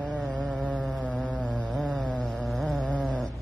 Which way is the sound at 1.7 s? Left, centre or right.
Centre.